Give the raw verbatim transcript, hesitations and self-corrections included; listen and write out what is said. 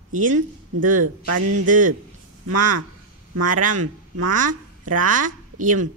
இந்து பந்து. ம மரம். ம ர இம்.